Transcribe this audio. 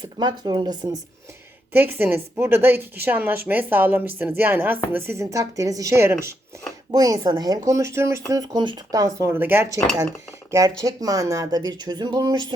Sıkmak zorundasınız. Teksiniz. Burada da iki kişi anlaşmaya sağlamışsınız. Yani aslında sizin taktiğiniz işe yaramış. Bu insanı hem konuşturmuşsunuz, konuştuktan sonra da gerçekten gerçek manada bir çözüm bulmuşsunuz.